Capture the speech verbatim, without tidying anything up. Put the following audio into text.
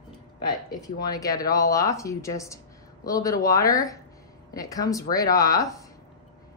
But if you wanna get it all off, you just a little bit of water and it comes right off.